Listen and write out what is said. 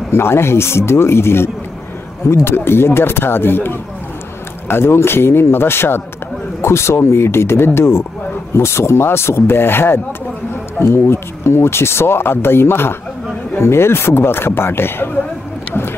Macnahay sidoo idil muddo iyo gartaadii adoon keenin madashaad ku soo miidhay dabadoo musuq maasuq baahaad muujisoo caddaymaha meel fog baad ka baadhee.